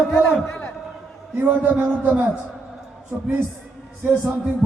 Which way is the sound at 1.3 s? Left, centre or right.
Right.